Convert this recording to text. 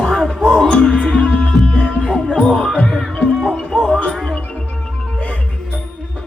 ชาตินี้จริงๆให้เรา